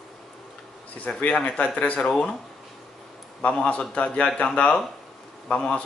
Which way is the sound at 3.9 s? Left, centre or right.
Left.